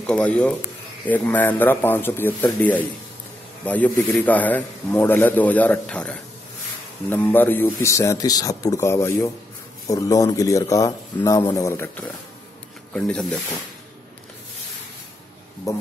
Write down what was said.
को भाइयों एक महिंद्रा 575 DI भाइयों बिक्री का है, मॉडल है 2018, नंबर UP 37 Hapur का भाइयों, और लोन क्लियर का नाम होने वाला ट्रैक्टर है। कंडीशन देखो।